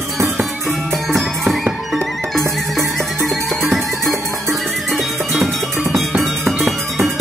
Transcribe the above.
(no speech)